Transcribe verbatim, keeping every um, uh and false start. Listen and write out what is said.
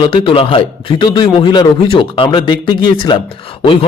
আদালতে তোলা হয়। ধৃত দুই মহিলার অভিযোগ, আমরা দেখতে গিয়েছিলাম ওই।